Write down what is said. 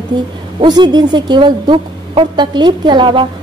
थी, उसी दिन से केवल दुख और तकलीफ के अलावा।